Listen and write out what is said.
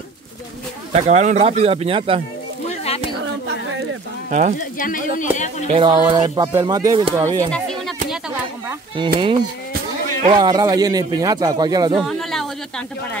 Se acabaron rápido la piñata. Muy rápido. ¿Ah? Ya me dio una idea con Pero ahora el papel más débil todavía. Así una piñata voy a comprar. O agarrar la Jenny piñata, cualquiera de las dos. No, no la odio tanto para